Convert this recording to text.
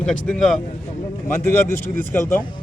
ఖచ్చితంగా మంత్రి గారి దృష్టికి తీసుకెళ్తాం.